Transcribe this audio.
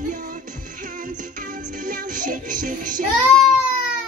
Your hands out now, shake, shake, shake.